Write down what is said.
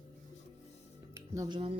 Donc je.